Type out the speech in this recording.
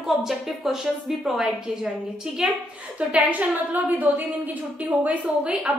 Objective questions भी provide किए जाएंगे, ठीक है। तो टेंशन मत लो, अभी 2-3 दिन की छुट्टी हो गई सो हो गई, अब।